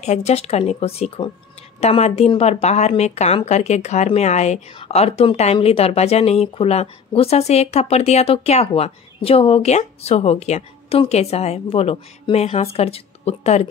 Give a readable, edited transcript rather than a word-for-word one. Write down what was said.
Adjust करने को सीखो। दामाद दिन भर बाहर में काम करके घर में आए और तुम टाइमली दरवाज़ा नहीं खुला, गुस्सा से एक थप्पड़ दिया तो क्या हुआ? जो हो गया सो हो गया, तुम कैसा है बोलो। मैं हंस कर उत्तर।